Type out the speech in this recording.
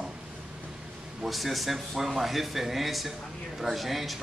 Você sempre foi uma referência pra gente,